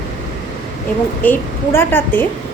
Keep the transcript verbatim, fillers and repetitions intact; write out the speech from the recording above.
এবং এই পুরাটাতে।